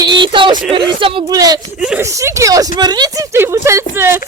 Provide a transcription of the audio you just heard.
I ta ośmiornica w ogóle, siki ośmiornicy w tej butelce.